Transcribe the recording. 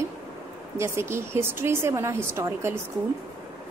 जैसे कि हिस्ट्री से बना हिस्टोरिकल स्कूल।